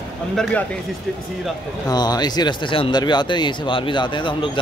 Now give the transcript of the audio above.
अंदर भी आते हैं इसी रास्ते से। हाँ, इसी रास्ते से अंदर भी आते हैं, यहीं से बाहर भी जाते हैं। तो हम लोग।